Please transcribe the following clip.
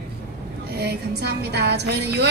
네, 감사합니다. 저희는 6월